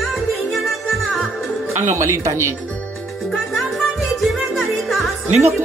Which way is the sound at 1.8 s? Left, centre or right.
Right.